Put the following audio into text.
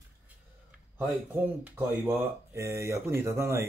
はい、今回は、役に立たない。